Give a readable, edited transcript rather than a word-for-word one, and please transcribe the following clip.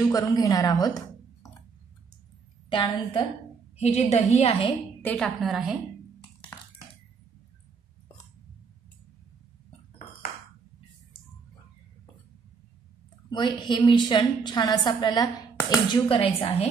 करून घेणार आहोत. त्यानंतर हे जे दही आहे ते टाकणार आहे. व हे मिश्रण छान असं आपल्याला एकजीव करायचं आहे.